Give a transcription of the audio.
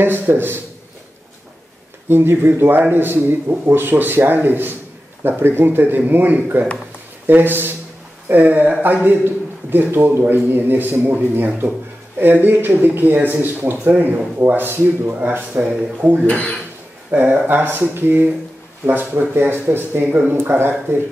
Protestas individuales ou sociais, na pergunta de Mônica, hay de todo aí nesse movimento. El hecho de que é espontâneo, ou ha sido hasta julho, hace que as protestas tenham um caráter.